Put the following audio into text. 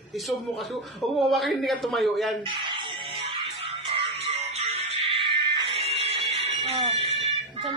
Isub mo kasi, huwag mo hawakan, hindi ka tumayo yan. Oh.